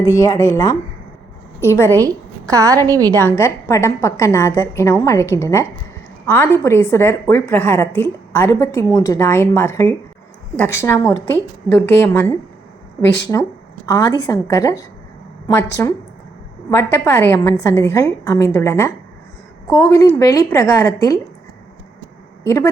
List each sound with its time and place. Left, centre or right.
0.0 s a woman's voice: centre
2.0 s a woman's voice: centre
3.2 s a woman's voice: centre
13.3 s a woman's voice: centre
22.4 s a woman's voice: centre